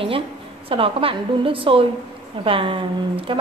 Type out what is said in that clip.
Nhé. Sau đó các bạn đun nước sôi và các